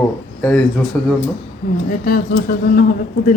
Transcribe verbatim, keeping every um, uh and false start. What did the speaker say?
এই জুসের জন্য? হুম, এটা জুসের জন্য হবে পুদিনা।